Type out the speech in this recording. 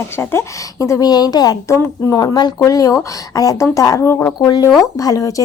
একসাথে। কিন্তু বিরিয়ানিটা একদম নর্মাল করলেও আর একদম তাড়াহুড়ো করে করলেও ভালো হয়েছে।